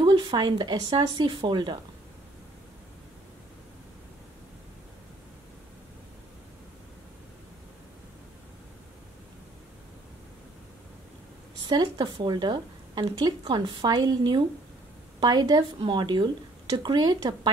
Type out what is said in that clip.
You will find the SRC folder. Select the folder and click on File New, PyDev Module to create a